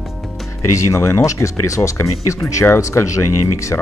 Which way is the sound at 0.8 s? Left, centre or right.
Left.